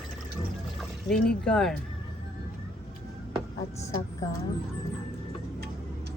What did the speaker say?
Vinegar. At saka